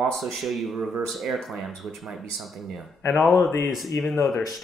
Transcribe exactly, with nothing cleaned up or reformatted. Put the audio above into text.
Also show you reverse air clams, which might be something new. And all of these, even though they're